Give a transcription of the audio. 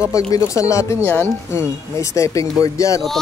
Kapag binuksan natin yan, may stepping board yan.